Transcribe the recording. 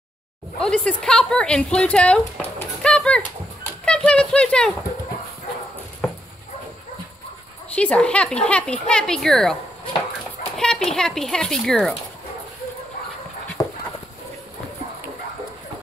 Oh, this is Copper and Pluto. Copper, come play with Pluto. She's a happy, happy, happy girl. Happy, happy, happy girl.